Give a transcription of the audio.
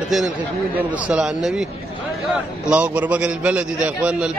الخشمين دول بالصلاة على النبي. الله أكبر. بقى البلدي ده يا اخواننا.